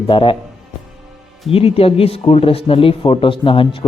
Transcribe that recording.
ಈ ರೀತಿಯಾಗಿ ಸ್ಕೂಲ್ ಡ್ರೆಸ್ನಲ್ಲಿ ಫೋಟೋಸ್ನ ಹಂಚಿಕೊಂಡಿದ್ದಾರೆ.